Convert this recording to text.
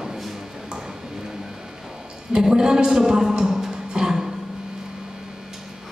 Recuerda nuestro pacto, Fran.